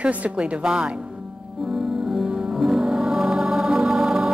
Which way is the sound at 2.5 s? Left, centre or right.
Centre.